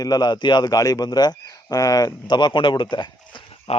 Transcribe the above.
ನಿಲ್ಲಲ್ಲ, ಅತಿಯಾದ ಗಾಳಿ ಬಂದರೆ ದಬಾಕೊಂಡೇ ಬಿಡುತ್ತೆ.